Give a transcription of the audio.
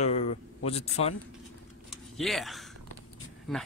So, was it fun? Yeah.